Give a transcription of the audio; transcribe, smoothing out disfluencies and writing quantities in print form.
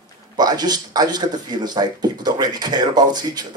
But I just get the feeling it's like people don't really care about each other.